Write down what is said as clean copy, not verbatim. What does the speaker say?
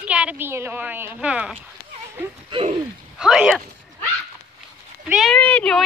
Gotta be annoying, huh? Oh yeah. Very annoying.